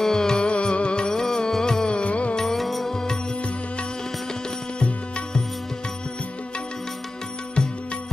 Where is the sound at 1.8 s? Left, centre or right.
Left.